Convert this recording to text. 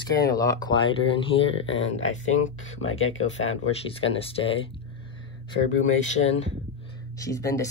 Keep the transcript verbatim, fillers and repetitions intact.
It's getting a lot quieter in here, and I think my gecko found where she's gonna stay for brumation. She's been